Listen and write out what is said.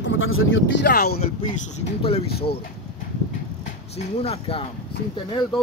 Cómo están esos niños tirados en el piso, sin un televisor, sin una cama, sin tener dos.